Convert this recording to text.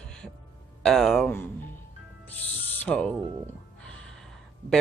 So bear